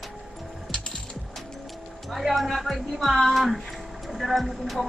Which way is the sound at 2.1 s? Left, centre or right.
Centre.